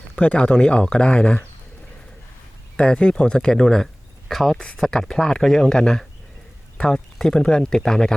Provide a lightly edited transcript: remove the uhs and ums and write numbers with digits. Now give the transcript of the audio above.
เพื่อจะเอาตรงนี้ออกก็ได้นะ แต่ที่ผมสังเกตดูนะ่ะเขาสกัดพลาดก็เยอะเหมือนกันนะ เท่าที่เพื่อนๆติดตามรายการ